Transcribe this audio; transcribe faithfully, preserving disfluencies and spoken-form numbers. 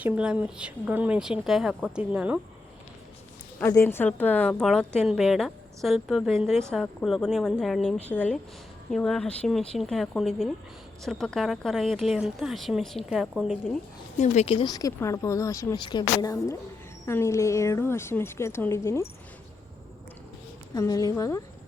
ಶಿಮ್ಲಾ ಮಿರ್ಚ್, ದೊಣ್ಣೆ ಮೆಣಸಿನ್ಕಾಯಿ ಹಾಕ್ಕೋತಿದ್ದು ನಾನು. ಅದೇನು ಸ್ವಲ್ಪ ಭಾಳೊತ್ತೇನು ಬೇಡ, ಸ್ವಲ್ಪ ಬೆಂದರೆ ಸಾಕು ಲಗುನೆ ಒಂದು ಎರಡು ನಿಮಿಷದಲ್ಲಿ. ಇವಾಗ ಹಸಿಮೆಣ್ಸಿನ್ಕಾಯಿ ಹಾಕ್ಕೊಂಡಿದ್ದೀನಿ. ಸ್ವಲ್ಪ ಖಾರ ಖಾರ ಇರಲಿ ಅಂತ ಹಸಿಮೆಣ್ಸಿನ್ಕಾಯಿ ಹಾಕ್ಕೊಂಡಿದ್ದೀನಿ. ನೀವು ಬೇಕಿದ್ದರೆ ಸ್ಕಿಪ್ ಮಾಡ್ಬೋದು, ಹಸಿಮೆಣ್ಸಿನ್ಕಾಯಿ ಬೇಡ ಅಂದರೆ. ನಾನಿಲ್ಲಿ ಎರಡು ಹಸಿಮೆಣ್ಸಿನ್ಕಾಯಿ ತೊಗೊಂಡಿದ್ದೀನಿ. ಆಮೇಲೆ ಇವಾಗ.